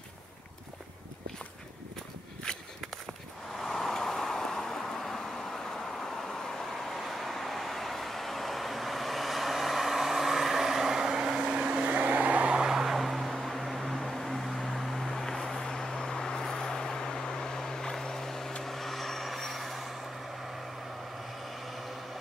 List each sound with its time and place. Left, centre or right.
2.5 s a sound: centre
3.6 s vehicle: centre
6.4 s vehicle: centre
12.7 s vehicle: centre